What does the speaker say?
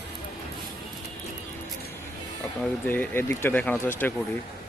আপনারা যদি এদিকটা দেখানোর চেষ্টা করি।